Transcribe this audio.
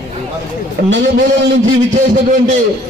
నలుమూలల నుంచి విచ్చేసినటువంటి.